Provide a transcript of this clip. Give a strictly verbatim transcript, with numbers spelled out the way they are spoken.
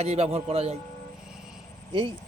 কাজে ব্যবহার করা যায়। এই।